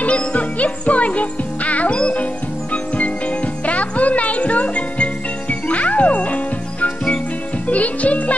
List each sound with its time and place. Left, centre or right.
0.0 s music: left
3.6 s music: left